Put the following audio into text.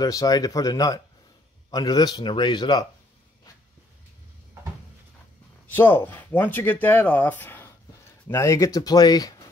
Other side to put a nut under this one to raise it up. So once you get that off, now you get to play.